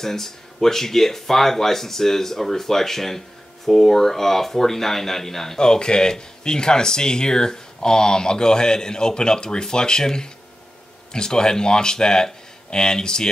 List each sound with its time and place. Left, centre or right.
0.0 s speech: centre